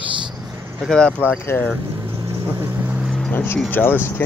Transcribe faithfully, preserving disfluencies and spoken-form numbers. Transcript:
Look at that black hair. Aren't you jealous? You can't.